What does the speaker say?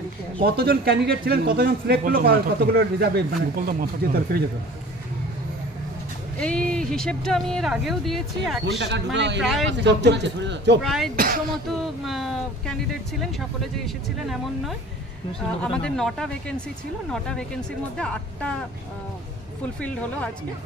কতজন ক্যান্ডিডেট ছিলেন, কতজন সিলেক্ট হলো, কতগুলো রিজার্ভে মানে যেত, ফিরে যেত? এই হিসেবটা আমি এর আগেও দিয়েছি, মানে প্রায় 200 মতো ক্যান্ডিডেট ছিলেন, সকলে যে এসেছিলেন এমন নয়। আমাদের 9টা ভ্যাকেন্সি ছিল, 9টা ভ্যাকেন্সির মধ্যে 8টা ফুলফিলড হলো আজকে।